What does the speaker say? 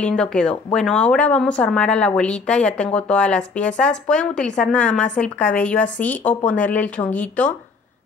Lindo quedó. Bueno, ahora vamos a armar a la abuelita. Ya tengo todas las piezas. Pueden utilizar nada más el cabello así o ponerle el chonguito.